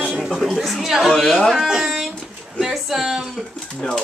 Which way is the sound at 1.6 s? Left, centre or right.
Centre.